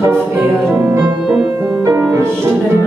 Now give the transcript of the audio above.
Auf Erden, nicht unter dem